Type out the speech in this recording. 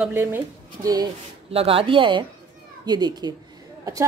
गमले में ये लगा दिया है, ये देखिए। अच्छा।